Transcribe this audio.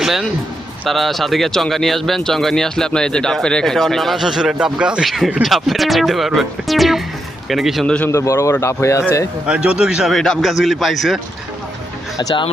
আসবেন তারা সাথে গিয়ে চঙ্গা নিয়ে আসবেন। চঙ্গা নিয়ে আসলে আপনার এই যে ডাব পেরে এটা ওর নানা শ্বশুরের ডাব গাছ। ডাব পেরে খাইতে পারবেন। এখানে কি সুন্দর সুন্দর বড় বড় ডাব হয়ে আছে। আর যৌতুক হিসাবে এই ডাব গাছগুলি পাইছে। আচ্ছা।